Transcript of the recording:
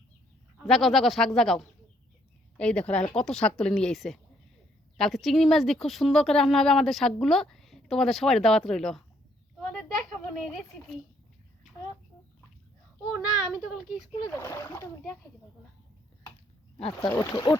জাগাও জাগাও শাক জাগাও। এই দেখো রাহেল কত শাক তুলে নিয়ে এসে। কালকে চিংড়ি মাছ দিয়ে খুব সুন্দর করে রান্না হবে আমাদের শাকগুলো। তোমাদের সবাই দাওয়াত রইলো। তোমাদের দেখাবো না রেসিপি। ও না, আমি তো কালকে স্কুলে যাবো, আমি তো দেখাইতে পারবো না। আচ্ছা ওঠো ওঠো।